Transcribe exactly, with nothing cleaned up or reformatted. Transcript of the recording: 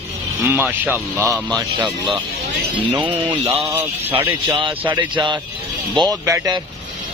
माशाल्लाह माशाल्लाह, नौ लाख साढ़े चार साढ़े चार, बहुत बेटर।